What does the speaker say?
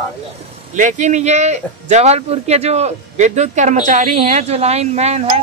लेकिन ये जबलपुर के जो विद्युत कर्मचारी हैं, जो लाइन मैन हैं,